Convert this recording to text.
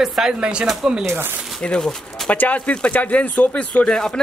Size mention आपको मिलेगा। ये देखो 50 piece 50 design, 100 piece 100 design. अपने।